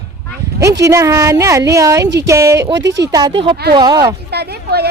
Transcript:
Ib ntsis na has neb li os, ib ntsis ces ua twb tsis tas twb ho puas.